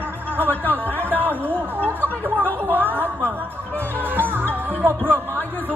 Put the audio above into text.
ข้าพเจ้าแสงดาหู โอ้ก็เป็นห่วง ยกกองทัพมา ก็เพื่อหมายยึดสุ